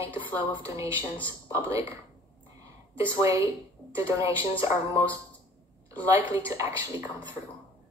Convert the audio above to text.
Make the flow of donations public. This way, the donations are most likely to actually come through.